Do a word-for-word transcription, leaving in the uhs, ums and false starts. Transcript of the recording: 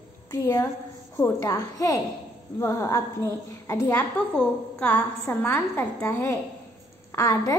प्रिय होता है। वह अपने अध्यापकों का सम्मान करता है, आदर।